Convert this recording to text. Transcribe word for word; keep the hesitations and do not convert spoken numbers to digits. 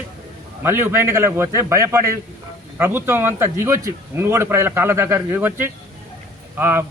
మళ్ళీ ఉప ఎన్నికలకు పోతే భయపడి ప్రభుత్వం అంతా దిగొచ్చి, మునుగోడు ప్రజల కాళ్ళ దగ్గర దిగొచ్చి ఆ.